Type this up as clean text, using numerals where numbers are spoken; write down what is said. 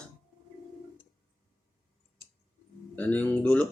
Yan yung dulo.